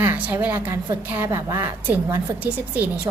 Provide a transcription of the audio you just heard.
ใช้เวลาการฝึกแค่แบบว่าถึงวันฝึกที่ 14 ในช่วง